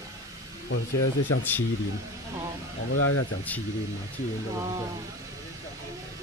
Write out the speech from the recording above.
我现在就像麒麟，我们大家讲麒麟嘛，麒麟的王。